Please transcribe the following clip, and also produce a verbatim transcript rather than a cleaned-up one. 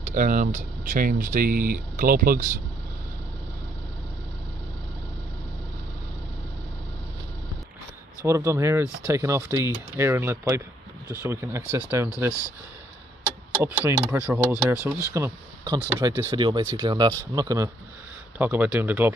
And change the glow plugs. So what I've done here is taken off the air inlet pipe just so we can access down to this upstream pressure hose here. So we're just gonna concentrate this video basically on that. I'm not gonna talk about doing the glow